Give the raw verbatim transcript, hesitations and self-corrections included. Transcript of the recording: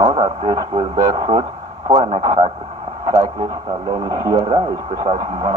That this will bear fruit for the next cycle. Cyclist uh, Lenny Sierra is precisely one.